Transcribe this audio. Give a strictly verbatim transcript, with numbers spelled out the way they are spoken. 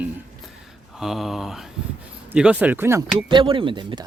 어, 이것을 그냥 쭉 빼버리면 됩니다.